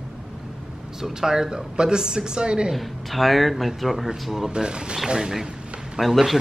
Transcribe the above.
So tired though, but this is exciting. Tired, my throat hurts a little bit. I'm screaming. My lips are